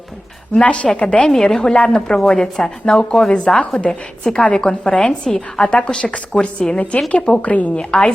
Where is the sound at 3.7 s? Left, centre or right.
Left.